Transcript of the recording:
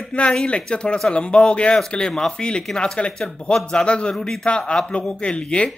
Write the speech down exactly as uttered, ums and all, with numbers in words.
इतना ही, लेक्चर थोड़ा सा लंबा हो गया है, उसके लिए माफी, लेकिन आज का लेक्चर बहुत ज्यादा जरूरी था आप लोगों के लिए।